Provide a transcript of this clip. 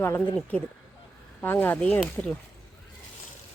வளர்ந்து நிற்கிது. வாங்க அதையும் எடுத்துடலாம்.